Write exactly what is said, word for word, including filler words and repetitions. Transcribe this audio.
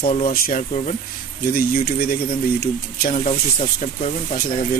Follow আর share করবেন। যদি ইউটিউবে দেখে থাকেন তো ইউটিউব চ্যানেলটা অবশ্যই সাবস্ক্রাইব করবেন, পাশে থাকা বেল।